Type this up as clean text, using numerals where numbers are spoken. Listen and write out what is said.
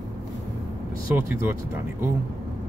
The sortie door to Danny O.